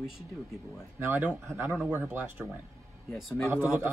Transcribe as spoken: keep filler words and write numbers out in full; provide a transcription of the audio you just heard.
We should do a giveaway. Now I don't I don't know where her blaster went. Yeah, so maybe we'll have to look.